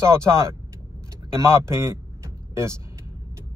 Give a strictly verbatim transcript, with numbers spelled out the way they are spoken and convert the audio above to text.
All time, in my opinion, is.